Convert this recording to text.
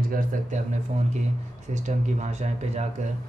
कर सकते हैं अपने फ़ोन की सिस्टम की भाषाएं पे जाकर।